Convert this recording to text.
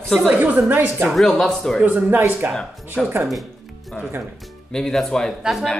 So like he was a nice guy. It's a real love story. He was a nice guy. Yeah. She was kind of mean. She was kind of mean. Maybe that's why. That's why.